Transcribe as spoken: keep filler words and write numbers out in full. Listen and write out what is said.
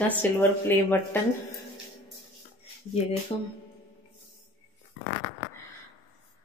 Silver play button, ये देखो।